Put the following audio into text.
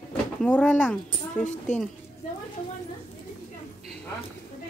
Mura lang, 15.